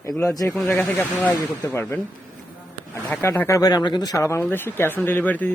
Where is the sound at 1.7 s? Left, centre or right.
Left.